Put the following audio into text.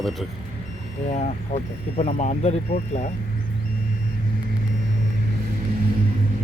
வந்துட்டுருக்கு. ஓகே, இப்போ நம்ம அந்த ரிப்போர்ட்டில்.